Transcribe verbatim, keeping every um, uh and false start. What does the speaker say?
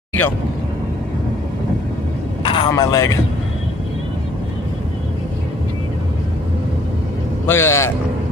Go. Ah, my leg. Look at that.